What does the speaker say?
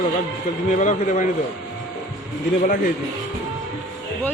কাল দিনের বেলাও খেতে পারিনি তো, দিনের বেলা খেয়েছি।